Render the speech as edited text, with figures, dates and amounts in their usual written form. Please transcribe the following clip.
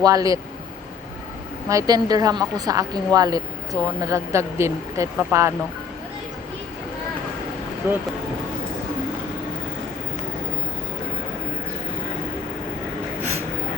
Wallet. May 10 dirham ako sa aking wallet. So, nadagdag din kahit papaano.